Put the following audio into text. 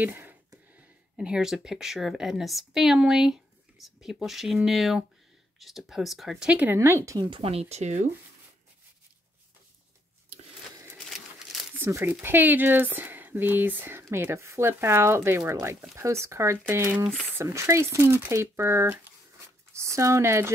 And here's a picture of Edna's family, some people she knew. Just a postcard taken in 1922. Some pretty pages. These made a flip out. They were like the postcard things. Some tracing paper, sewn edges.